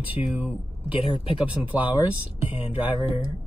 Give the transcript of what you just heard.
To get her, pick up some flowers and drive her.